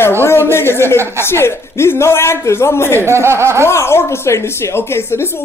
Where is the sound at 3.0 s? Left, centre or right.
Right.